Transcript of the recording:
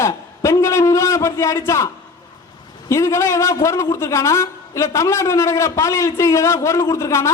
பெண்களை நிர்வாணப்படுத்தி அடிச்சான். இதுக்கெல்லாம் ஏதாவது குரல் கொடுத்துருக்கானா? இல்ல தமிழ்நாட்டில் நடக்கிற பாலியல் ஏதாவது குரல் கொடுத்துருக்கானா?